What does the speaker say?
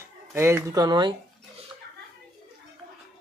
এই দুটো নয়।